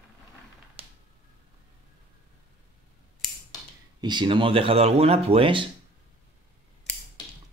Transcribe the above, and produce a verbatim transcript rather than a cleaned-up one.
Y si no hemos dejado alguna, pues...